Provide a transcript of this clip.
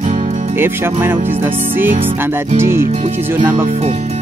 F sharp minor, which is the 6, and the D, which is your number 4.